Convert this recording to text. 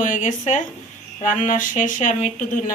হয়ে গেছে। রান্নার শেষে আমি একটু ধনিয়া।